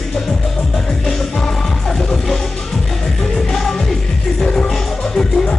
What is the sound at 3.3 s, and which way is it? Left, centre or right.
Music, centre.